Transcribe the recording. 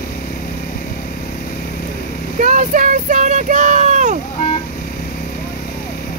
Go, Sarasota, go!